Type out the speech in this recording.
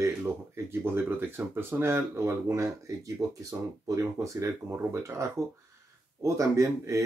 Los equipos de protección personal o algunos equipos que son, podríamos considerar como ropa de trabajo, o también